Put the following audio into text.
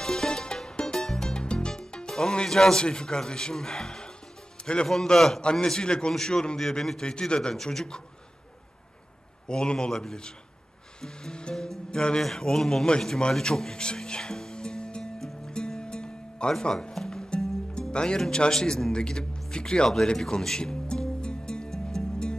Anlayacağın Seyfi kardeşim. Telefonda annesiyle konuşuyorum diye beni tehdit eden çocuk oğlum olabilir. Yani oğlum olma ihtimali çok yüksek. Arif abi, ben yarın çarşı izninde gidip Fikriye ablayla bir konuşayım.